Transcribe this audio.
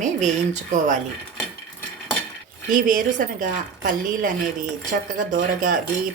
వేయించుకోవాలి. ఈ వేరుశనగ పల్లీలు అనేవి చక్కగా దోరగా వేగి.